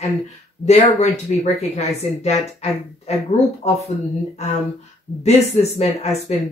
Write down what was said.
And they're going to be recognizing that a group of businessmen has been